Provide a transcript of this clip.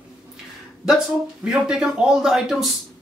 That's all. We have taken all the items.